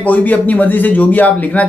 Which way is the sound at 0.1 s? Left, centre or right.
Left.